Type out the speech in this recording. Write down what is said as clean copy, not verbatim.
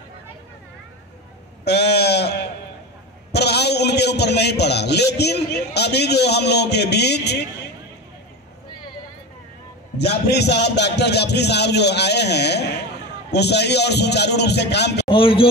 प्रभाव उनके ऊपर नहीं पड़ा। लेकिन अभी जो हम लोगों के बीच जाफरी साहब, डॉक्टर जाफरी साहब जो आए हैं, वो सही और सुचारू रूप से काम। और जो।